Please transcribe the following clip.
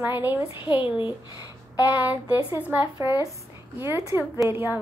My name is Hailey, and this is my first YouTube video.